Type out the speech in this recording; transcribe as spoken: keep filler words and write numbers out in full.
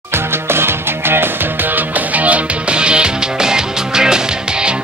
(no speech)